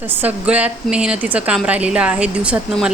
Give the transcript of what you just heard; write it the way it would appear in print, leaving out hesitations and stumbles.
तर सगळ्यात मेहनतीचं काम राहिलेलं आहे दिवसातनं मला.